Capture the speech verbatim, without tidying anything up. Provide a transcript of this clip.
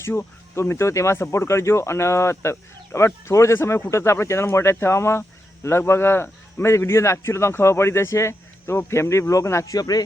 તો મિત્રો, તેમાં સપોર્ટ કરજો. અને ત- હવે થોડો જ સમય ખૂટે છે આપણે ચેનલ મોનેટાઈઝ થવામાં. લગભગ અમે વિડીયો નાખ્યું તો તમને ખબર પડી જશે. તો ફેમિલી બ્લોગ નાખશું આપણે.